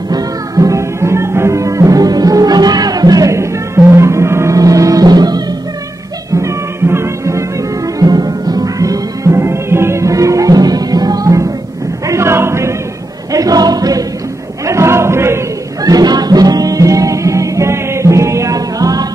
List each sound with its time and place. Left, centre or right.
0.1 s music: right
3.3 s music: right
4.6 s music: right
6.3 s music: right
12.1 s choir: right
13.3 s choir: right
14.7 s a sound: right
15.8 s music: right